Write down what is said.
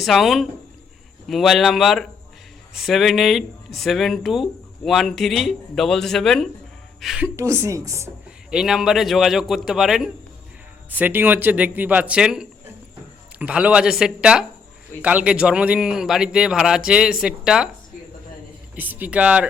Sound, mobile number 7872137726, এই নাম্বারে যোগাযোগ করতে পারেন। সেটিং হচ্ছে, দেখতেই পাচ্ছেন, ভালো আছে সেটটা। কালকে জন্মদিন বাড়িতে ভাড়া আছে সেটটা। স্পিকার।